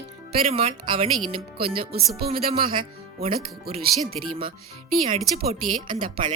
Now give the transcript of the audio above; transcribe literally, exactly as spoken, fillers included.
பெருமாள் அவனை இன்னும் கொஞ்சம் உசுப்பும் விதமாக, உனக்கு ஒரு விஷயம் தெரியுமா? நீ அடிச்சு போட்டியே அந்த பழ.